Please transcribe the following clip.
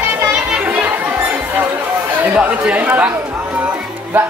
Mbak Widya, Mbak. Mbak.